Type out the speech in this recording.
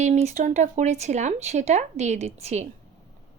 এই মিশ্রণটা করেছিলাম সেটা দিয়ে দিচ্ছি।